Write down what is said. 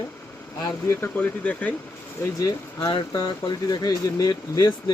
আর দিয়ে একটা কোয়ালিটি দেখাই, এই যে আর একটা কোয়ালিটি দেখাই, এই যে নেট লেস।